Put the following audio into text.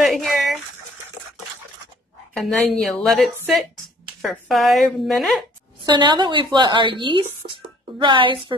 Bit here, and then you let it sit for 5 minutes. So now that we've let our yeast rise for